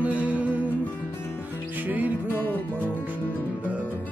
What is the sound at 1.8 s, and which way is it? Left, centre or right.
Music, right.